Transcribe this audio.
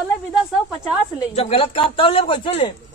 बिदा 150 ले। जब गलत काम तब ले, कैसे ले?